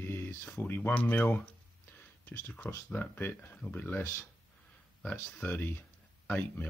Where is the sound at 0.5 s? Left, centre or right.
Left.